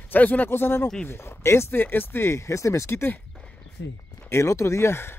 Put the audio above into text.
¿Sabes una cosa, Nano? Sí, ve. Este mezquite, Sí. el otro día.